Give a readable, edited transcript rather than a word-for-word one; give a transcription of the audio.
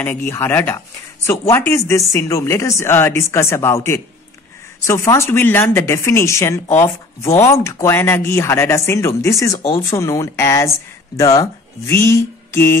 Koyanagi-Harada. So what is this syndrome? Let us discuss about it. So first we'll learn the definition of Vogt-Koyanagi-Harada syndrome. This is also known as the VKH.